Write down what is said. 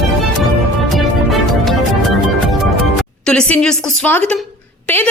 తులసి news కు స్వాగతం. పేద